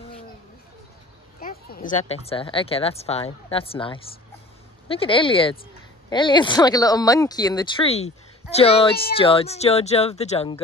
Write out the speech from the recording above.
Is that better? Okay, that's fine. That's nice. Look at Elliot. Elliot's like a little monkey in the tree. George, George, George of the jungle.